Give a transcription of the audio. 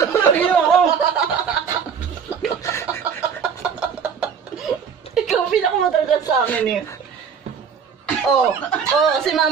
Ayoko. Ikaw pinakamatanda sa amin eh. Oh, si Mama.